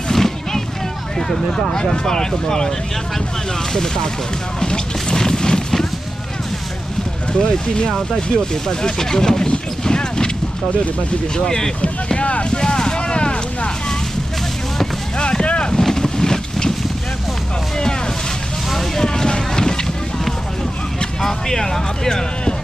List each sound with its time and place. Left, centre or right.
0.1 s vehicle: centre
1.3 s speech: left
3.7 s speech: left
4.6 s music: left
7.3 s speech: left
8.6 s speech: centre
9.8 s a sound: left
11.3 s speech: left
12.2 s vehicle: left
15.1 s boat: left
15.8 s boat: left
18.9 s vehicle: left
21.2 s speech: centre